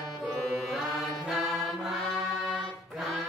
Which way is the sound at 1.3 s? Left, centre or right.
Centre.